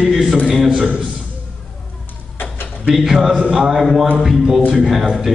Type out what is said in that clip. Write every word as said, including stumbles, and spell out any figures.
Give you some answers. Because I want people to have